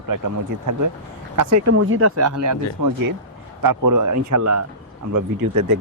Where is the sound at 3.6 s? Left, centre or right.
Right.